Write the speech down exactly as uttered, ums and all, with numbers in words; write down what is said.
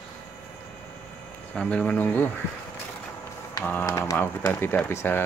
Sambil menunggu, uh, maaf kita tidak bisa.